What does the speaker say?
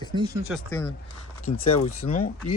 Технічній частині, кінцеву ціну і.